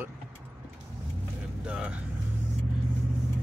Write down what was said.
And